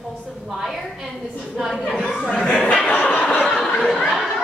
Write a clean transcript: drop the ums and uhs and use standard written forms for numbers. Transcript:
Compulsive liar, and this is not a good way to start.